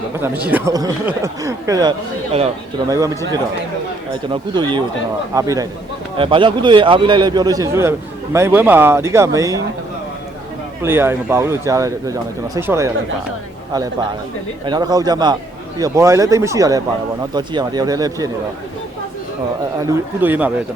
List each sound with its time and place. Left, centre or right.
0.2 s a man's voice: centre
10.8 s a man's voice: centre
14.6 s a man's voice: centre
19.8 s a man's voice: centre